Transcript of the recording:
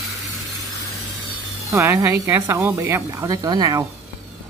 Các bạn thấy cá sấu bị áp đảo tới cỡ nào.